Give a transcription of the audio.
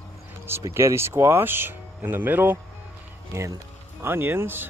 Spaghetti squash in the middle and onions.